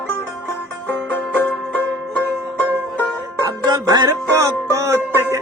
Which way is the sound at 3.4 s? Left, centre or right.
Right.